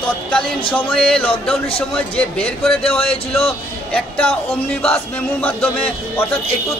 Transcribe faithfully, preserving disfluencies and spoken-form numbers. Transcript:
তৎকালীন সময়ে লকডাউনের সময় যে বের করে দেওয়া হয়েছিল একটা অমনিবাস মেমোর মাধ্যমে, অর্থাৎ।